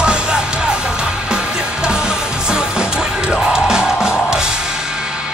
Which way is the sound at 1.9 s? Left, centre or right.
Centre.